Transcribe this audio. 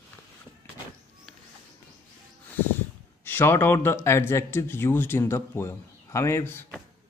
Sort out the adjective used in the poem. हमें